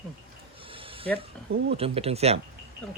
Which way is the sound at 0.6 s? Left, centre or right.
Centre.